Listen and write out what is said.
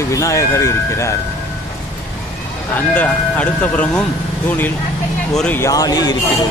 விநாயகர் இருக்கிறார். அந்த அடுத்த புறமும் தூணில் ஒரு யாளி இருக்கிறது.